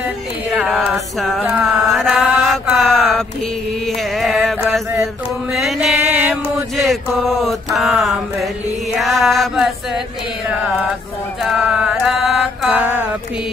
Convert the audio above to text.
तेरा सहारा काफी है। बस तुमने मुझको थाम लिया, बस तेरा गुजारा काफी।